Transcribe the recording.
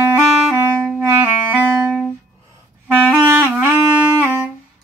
(no speech)